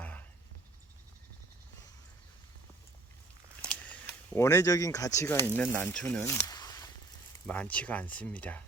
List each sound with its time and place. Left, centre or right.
0.0 s a sound: centre
3.6 s camera: centre
5.5 s speech: centre